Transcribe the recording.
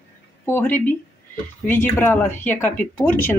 В погребі, відібрала, яка підпорчена.